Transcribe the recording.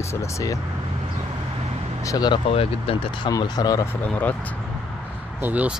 ثلاثية، شجرة قوية جدا تتحمل حرارة في الإمارات، وبيوصل.